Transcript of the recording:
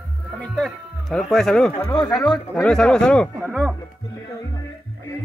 Salud pues, salud. Salud, salud. Salud, salud, salud. Salud.